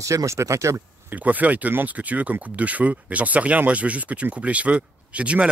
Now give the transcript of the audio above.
Moi je pète un câble. Et le coiffeur, il te demande ce que tu veux comme coupe de cheveux. Mais j'en sais rien, moi je veux juste que tu me coupes les cheveux. J'ai du mal.